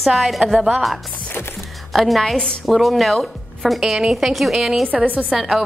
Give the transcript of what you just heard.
Inside the box, a nice little note from Annie. Thank you, Annie. So this was sent over.